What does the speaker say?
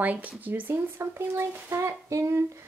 Like using something like that in